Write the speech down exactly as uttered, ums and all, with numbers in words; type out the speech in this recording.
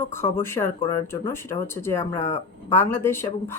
খবর শেয়ার করার জন্য, সেটা হচ্ছে যে আমরা বাংলাদেশ এবং।